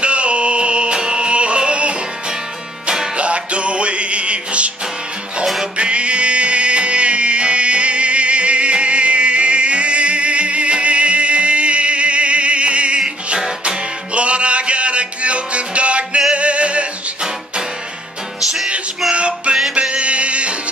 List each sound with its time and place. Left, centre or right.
0.0 s music: right
1.3 s music: right
3.2 s music: right
5.8 s music: right
13.0 s music: right
19.1 s music: right